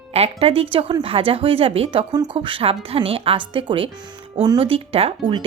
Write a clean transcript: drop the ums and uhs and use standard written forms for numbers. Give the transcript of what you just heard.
একটা দিক যখন ভাজা হয়ে যাবে তখন খুব সাবধানে আস্তে করে অন্য দিকটা উল্টে।